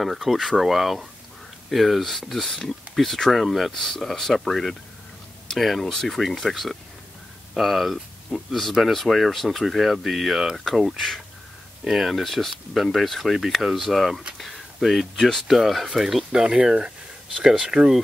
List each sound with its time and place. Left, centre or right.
0.0 s speech: centre
3.7 s speech: centre
11.8 s speech: centre
12.2 s speech: centre
13.9 s speech: centre